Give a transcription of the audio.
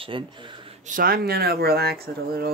So I'm gonna relax it a little.